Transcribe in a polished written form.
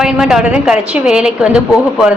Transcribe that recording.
Appointment ஆர்டரும் கிடச்சி வேலைக்கு வந்து போக போகிறது.